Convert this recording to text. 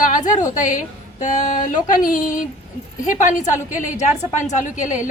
आजार होत आहे, तर लोकांनी हे पाणी चालू केलंय, जारचं पाणी चालू केलंय.